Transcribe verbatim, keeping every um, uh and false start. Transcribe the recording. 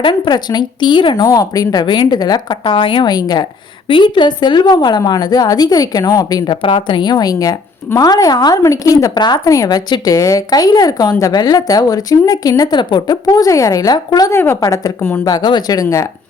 கடன் பிரச்சனை தீரணும் அப்படின்ற வேண்டுதலை கட்டாயம் வைங்க. வீட்டில் செல்வம் வளமானது அதிகரிக்கணும் அப்படின்ற பிரார்த்தனையும் வைங்க. மாலை ஆறு மணிக்கு இந்த பிரார்த்தனையை வச்சுட்டு கையில் இருக்க அந்த வெள்ளத்தை ஒரு சின்ன கிண்ணத்துல போட்டு பூஜை அறையில குலதெய்வ படத்திற்கு முன்பாக வச்சிடுங்க.